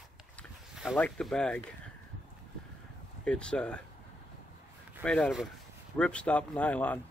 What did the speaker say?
I like the bag. It's made out of a ripstop nylon.